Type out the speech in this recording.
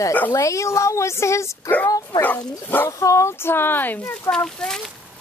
Layla was his girlfriend the whole time. Girlfriend.